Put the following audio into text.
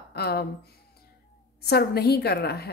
सर्व नहीं कर रहा है।